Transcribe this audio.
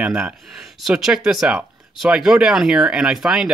That. So check this out. So I go down here and I find